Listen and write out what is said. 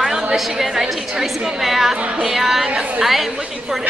Island, Michigan. I teach high school math, and I am looking forward to